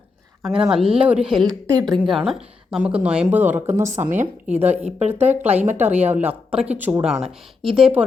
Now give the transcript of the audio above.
അങ്ങനെ നല്ല ഒരു ഹെൽത്തി ഡ്രിങ്കാണ്. നമുക്ക് നൊയമ്പ് തുറക്കുന്ന സമയം ഇത് ഇപ്പോഴത്തെ ക്ലൈമറ്റ് അറിയാമല്ലോ, അത്രയ്ക്ക് ചൂടാണ്. ഇതേപോലെ.